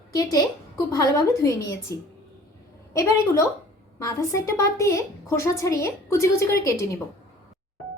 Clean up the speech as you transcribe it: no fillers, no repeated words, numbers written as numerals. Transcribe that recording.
কেটে খুব ভালোভাবে ধুয়ে নিয়েছি। এবার এগুলো মাথার সাইডটা বাদ দিয়ে খোসা ছাড়িয়ে কুচি কুচি করে কেটে নিব।